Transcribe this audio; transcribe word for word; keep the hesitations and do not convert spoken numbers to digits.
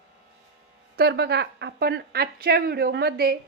तर बघा, आपण आजच्या व्हिडिओमध्ये.